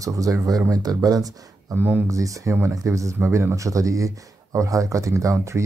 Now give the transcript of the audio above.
Of the environmental balance. Among these human activities، ما بين الأنشطة دي إيه؟ أول حاجة cutting down trees.